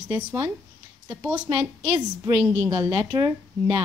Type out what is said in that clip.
This one. The postman is bringing a letter now.